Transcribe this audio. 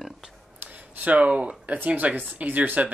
So it seems like it's easier said